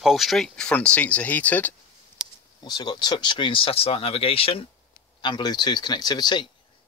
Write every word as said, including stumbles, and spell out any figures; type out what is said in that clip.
Upholstery, front seats are heated. Also got touchscreen satellite navigation and Bluetooth connectivity.